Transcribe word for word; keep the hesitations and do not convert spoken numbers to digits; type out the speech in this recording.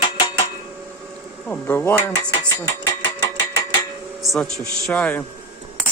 Оббиваємо це все, зачищаємо.